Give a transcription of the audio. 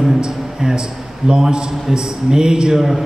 Has launched this major